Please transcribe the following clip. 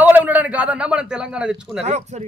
ఉండడానికి కాదన్నా మనం తెలంగాణ తెచ్చుకున్నది.